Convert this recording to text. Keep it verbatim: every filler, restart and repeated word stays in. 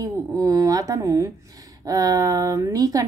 అతను నీకంటే.